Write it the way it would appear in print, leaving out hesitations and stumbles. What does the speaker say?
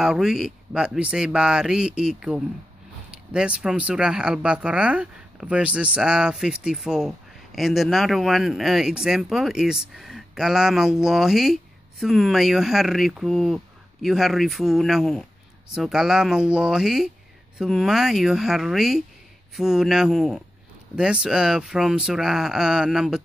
Bari, but we say bari'ikum. That's from Surah Al-Baqarah, verses 54. And another one example is Kalam Allahi thumma yuharrifunahu. So Kalam Allahi thumma yuharrifunahu. That's from Surah number